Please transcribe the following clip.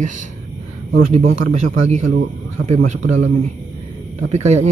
Guys, harus dibongkar besok pagi kalau sampai masuk ke dalam ini. Tapi kayaknya.